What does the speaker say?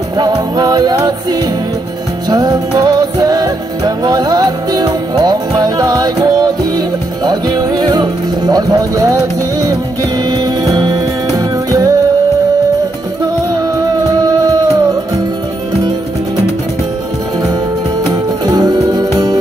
狂愛一次，像我這樣愛黑雕，狂迷大過天，來叫囂，來狂野尖叫。Yeah.